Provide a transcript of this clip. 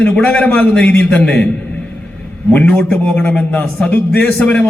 ഗുണകരമാകുന്ന രീതിയിൽ തന്നെ മുന്നോട്ട് പോകണമെന്ന സതുദ്ദേശപരമായ.